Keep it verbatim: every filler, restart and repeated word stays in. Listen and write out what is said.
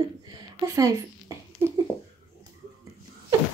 High five.